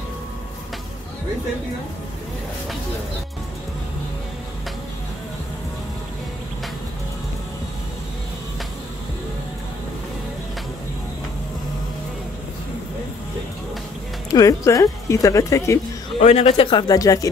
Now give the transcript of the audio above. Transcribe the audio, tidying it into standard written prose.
Wait, sir? He's gonna take him. Or we're not gonna take off that jacket.